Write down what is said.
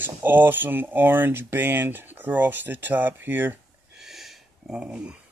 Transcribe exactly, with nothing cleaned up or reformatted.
Awesome orange band across the top here. Um,